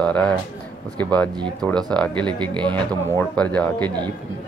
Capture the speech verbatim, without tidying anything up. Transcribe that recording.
रहा है। उसके बाद जीप थोड़ा सा आगे लेके गए हैं तो मोड़ पर जाके जीप।